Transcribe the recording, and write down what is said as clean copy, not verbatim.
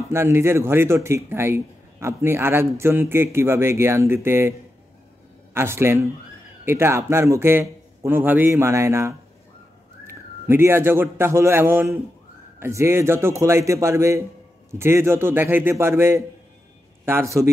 আপনার নিজের ঘরই তো ঠিক নাই, আপনি আরেকজনকে কিভাবে জ্ঞান দিতে আসলেন? এটা আপনার মুখে কোনোভাবেই মানায় না। মিডিয়া জগৎটা হলো এমন, যে যত খোলাইতে পারবে, যে যত দেখাইতে পারবে, তার ছবি।